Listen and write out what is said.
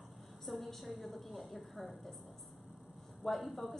So make sure you're looking at your current business. What you focus